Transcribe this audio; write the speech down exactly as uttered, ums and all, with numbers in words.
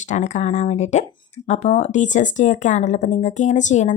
ഇഷ്ടമാണ് കാണാൻ വേണ്ടിയിട്ട്. അപ്പോൾ ടീച്ചേഴ്സ് ഡേ ഒക്കെ ആണല്ലോ, അപ്പോൾ നിങ്ങൾക്ക് ഇങ്ങനെ ചെയ്യണം.